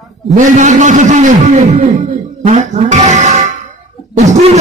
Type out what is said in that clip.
मेरी बात गौर से सुन ले। स्कूल।